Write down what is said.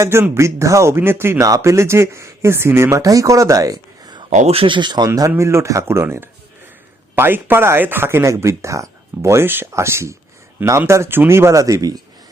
একজন বৃদ্ধা অভিনেত্রী না পেলে যে এ সিনেমাটাই করা দেয়। অবশেষে সন্ধান মিলল ঠাকুরনের। পাইকপাড়ায় থাকেন এক বৃদ্ধা, বয়স 80, নাম তার চুনিবালা দেবী।